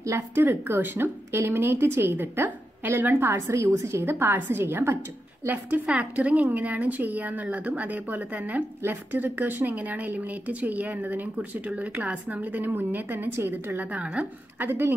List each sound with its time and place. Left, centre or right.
0.3 s a woman's voice: right
5.9 s a woman's voice: centre
14.7 s a woman's voice: right